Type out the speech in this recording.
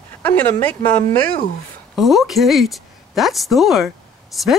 I'm gonna make my move. Oh, Kate, that's Thor. Sven.